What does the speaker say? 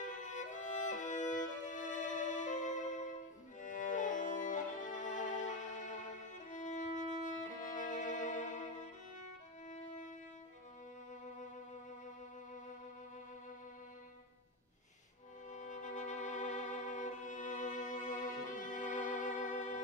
(no speech)